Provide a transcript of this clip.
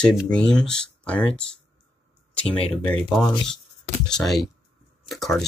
Sid Reams, Pirates, teammate of Barry Bonds. The card is